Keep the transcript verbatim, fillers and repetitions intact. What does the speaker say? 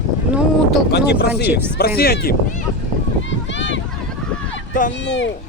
Ну, толкнув Антип, проси, Антип в спину. Проси, Антип. Та ну.